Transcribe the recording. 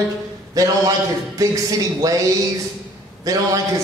They don't like his big city ways. They don't like his